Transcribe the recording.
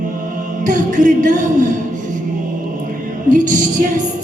Так ридала від щастя.